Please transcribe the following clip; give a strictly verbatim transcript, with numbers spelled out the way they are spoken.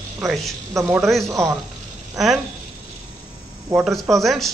Right, the motor is on and water is present.